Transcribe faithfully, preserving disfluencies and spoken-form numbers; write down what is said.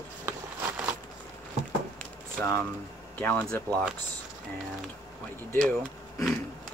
Some gallon Ziplocs, and what you do